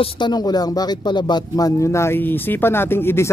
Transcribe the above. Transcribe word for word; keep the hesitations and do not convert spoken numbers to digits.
Tanong ko lang, bakit pala Batman yung naisipan nating i-design?